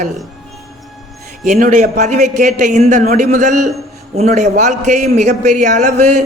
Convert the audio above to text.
என்னுடைய பதிவை கேட்ட இந்த நொடி முதல் உன்னுடைய வாழ்க்கை மிகப்பெரிய அளவு.